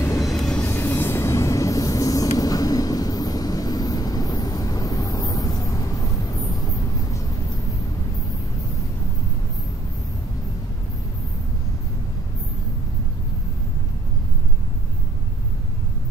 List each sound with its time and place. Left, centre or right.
0.2 s vehicle: centre
0.7 s train: left